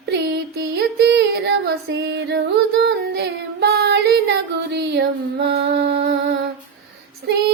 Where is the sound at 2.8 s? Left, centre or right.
Right.